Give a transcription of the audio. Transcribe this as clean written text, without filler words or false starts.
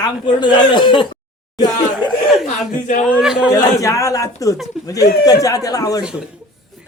काम पूर्ण झालं. त्याला चहा लागतोच, म्हणजे इतका चहा त्याला आवडतो.